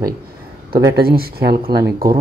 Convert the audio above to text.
ভাই। তবে একটা জিনিস খেয়াল করলাম, আমি গরম।